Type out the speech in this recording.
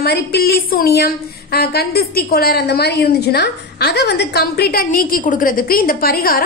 மாதிரி பில்லி சூனியம், கந்திஷ்டி கோளாறு அந்த மாதிரி இருந்துச்சுன்னா அதை வந்து கம்ப்ளீட்டா நீக்கி கொடுக்கறதுக்கு இந்த பரிகாரம்.